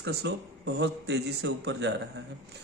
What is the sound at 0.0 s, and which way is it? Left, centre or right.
A man's voice, right.